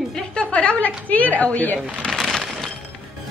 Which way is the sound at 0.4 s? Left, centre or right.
Left.